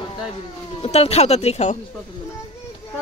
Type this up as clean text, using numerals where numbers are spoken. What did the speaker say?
তাহলে খাও, তাড়াতাড়ি খাও।